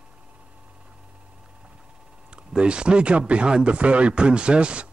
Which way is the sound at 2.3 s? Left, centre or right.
Right.